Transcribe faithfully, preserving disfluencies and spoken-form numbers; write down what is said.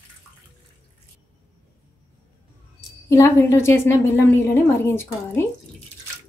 ఇలా ఫిల్టర్ చేసిన బెల్లం నీళ్ళని మరిగించుకోవాలి.